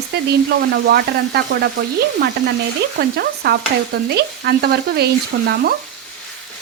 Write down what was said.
దీంట్లో ఉన్న వాటర్ అంతా కూడా పోయి మటన్ అనేది కొంచెం సాఫ్ట్ అవుతుంది. అంతవరకు వేయించుకుందాము.